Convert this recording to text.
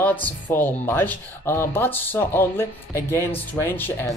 Not fall much, but only against range and